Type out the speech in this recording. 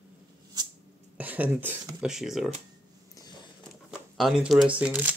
And a Scizor. Uninteresting.